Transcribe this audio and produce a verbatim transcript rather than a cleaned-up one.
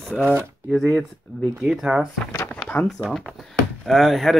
Äh, ihr seht Vegetas Panzer. Äh, Herr der